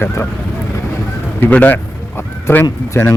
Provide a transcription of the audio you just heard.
ക്ഷേത്രം. ഇവിടെ അത്രയും ജനങ്ങൾ.